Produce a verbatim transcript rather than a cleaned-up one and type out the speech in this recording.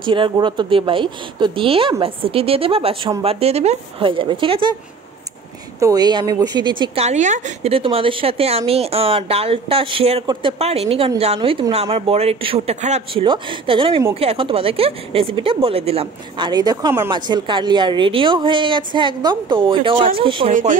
জিরার গুঁড়ো তো দেবাই, তো দিয়ে ব্যাস সিটি দিয়ে দেবা বা সম্বার দিয়ে দেবে, হয়ে যাবে, ঠিক আছে। তো এই আমি বসিয়ে দিয়েছি কালিয়া, যেটা তোমাদের সাথে আমি ডালটা শেয়ার করতে পারিনি, কারণ জানোই তোমরা আমার বরের একটু শরীরটা খারাপ ছিল, তাই জন্য আমি মুখে এখন তোমাদেরকে রেসিপিটা বলে দিলাম। আর এই দেখো আমার মাছের কালিয়া রেডিও হয়ে গেছে একদম, তো ওইটাও আজকে শেয়ার।